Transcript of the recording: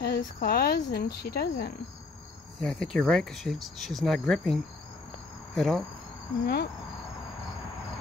Has claws and she doesn't. Yeah, I think you're right, because she's not gripping at all. Nope.